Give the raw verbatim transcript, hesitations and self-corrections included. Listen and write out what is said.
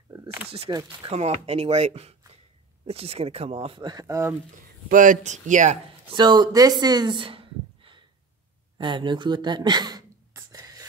This is just gonna come off anyway. It's just gonna come off. Um, but yeah, so this is, I have no clue what that meant.